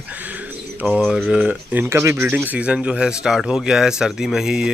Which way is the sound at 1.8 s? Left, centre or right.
Right.